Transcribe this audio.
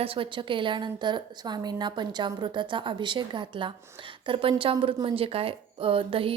स्वच्छ केल्यानंतर स्वामींना पंचामृताचा अभिषेक घातला. तर पंचामृत म्हणजे काय? दही.